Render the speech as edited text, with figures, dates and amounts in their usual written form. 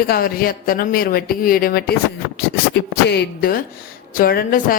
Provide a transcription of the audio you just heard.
Cover చేస్తాను. మీరు మట్టికి వీడియో మట్టి స్కిప్ చేయొద్దు, చూడండి.